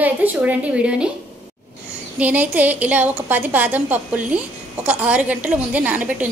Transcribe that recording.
అయితే చూడండి వీడియోని. నేనైతే ఇలా ఒక 10 బాదం పప్పుల్ని ఒక 6 గంటల ముందే నానబెట్టి.